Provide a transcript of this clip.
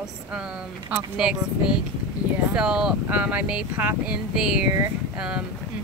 Next week. Yeah. So I may pop in there.